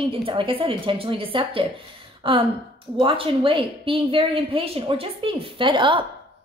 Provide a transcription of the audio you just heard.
Like I said, intentionally deceptive. Watch and wait, being very impatient, or just being fed up.